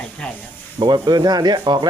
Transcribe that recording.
ใช่ครับ บอกว่าเออหน้าเนี้ยออกแล้ว